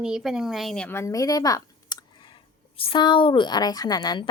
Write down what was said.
นี้เป็นยังไงเนี่ยมันไม่ได้แบบ เศร้าหรืออะไรขนาดนั้น